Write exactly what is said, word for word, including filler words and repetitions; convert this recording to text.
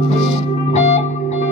(no speech)